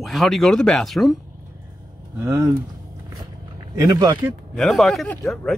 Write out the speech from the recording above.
How do you go to the bathroom? In a bucket. In a bucket, yeah, right.